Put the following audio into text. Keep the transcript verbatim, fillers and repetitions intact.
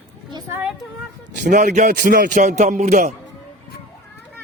Cesaretim varsa Çınar gel Çınar, çantam burada.